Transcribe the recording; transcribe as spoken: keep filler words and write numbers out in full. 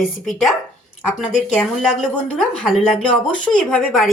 রেসিপিটা আপনাদের কেমন লাগলো বন্ধুরা? ভালো লাগলে অবশ্যই এভাবে বাড়ি।